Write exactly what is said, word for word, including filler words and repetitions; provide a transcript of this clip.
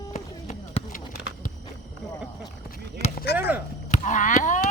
때려라.